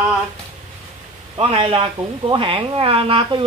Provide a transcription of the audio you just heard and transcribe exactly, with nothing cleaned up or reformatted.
À, con này là cũng của hãng Nautilus.